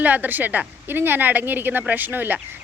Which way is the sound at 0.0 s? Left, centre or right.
Right.